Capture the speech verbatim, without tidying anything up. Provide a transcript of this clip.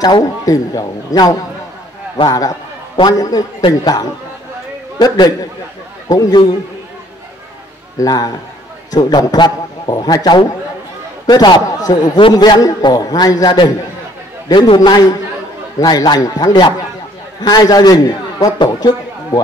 Cháu tìm hiểu nhau và đã có những cái tình cảm nhất định cũng như là sự đồng thuận của hai cháu, kết hợp sự vun vén của hai gia đình. Đến hôm nay, ngày lành tháng đẹp, hai gia đình có tổ chức buổi.